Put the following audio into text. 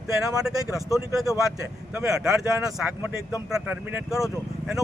તો એના માટે કંઈક રસ્તો નીકળે કે વાત છે. તમે 18 હજારના શાક માટે એકદમ ટર્મિનેટ કરો છો એનો.